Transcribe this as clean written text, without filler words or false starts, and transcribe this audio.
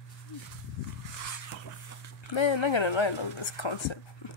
Man, not gonna lie, I love this concept.